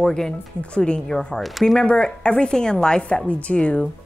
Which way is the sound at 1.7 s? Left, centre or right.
Left.